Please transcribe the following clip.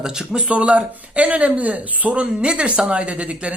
Çıkmış sorular. En önemli sorun nedir sanayide dediklerinde?